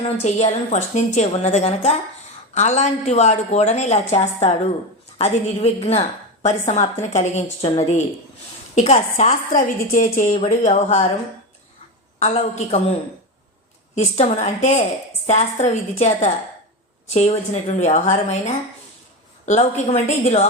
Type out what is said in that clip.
చెయ్యాలని ఫస్ట్ నుంచే ఉన్నది కనుక అలాంటి వాడు కూడా ఇలా చేస్తాడు. అది నిర్విఘ్న పరిసమాప్తిని కలిగించుచున్నది. ఇక శాస్త్ర విధిచే చేయబడి వ్యవహారం అలౌకికము. ఇష్టమును అంటే శాస్త్ర విధి చేత చేయవలసినటువంటి వ్యవహారమైన లౌకికం అంటే ఇది.